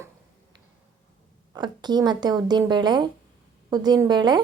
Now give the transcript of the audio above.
ಅಕ್ಕಿ ಮತ್ತು ಉದ್ದಿನಬೇಳೆ.